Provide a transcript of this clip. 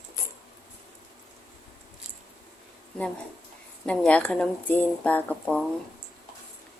น้ำยาขนมจีนปลากระป๋อง